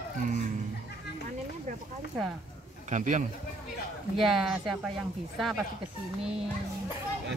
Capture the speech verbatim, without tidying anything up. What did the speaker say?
Hmm. Panennya berapa kali? Ya. Gantian? Ya, siapa yang bisa pasti ke sini.